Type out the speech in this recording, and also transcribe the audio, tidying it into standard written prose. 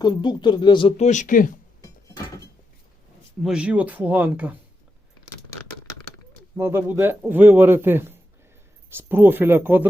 Кондуктор для заточки ножів від фуганка. Треба буде виварити з профіля квадрат.